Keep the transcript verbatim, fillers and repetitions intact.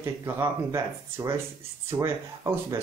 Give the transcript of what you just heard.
تتلغى من بعد ست سوايع، ست سوايع أو سبع.